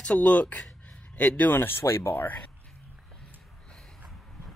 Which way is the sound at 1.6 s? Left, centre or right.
Left.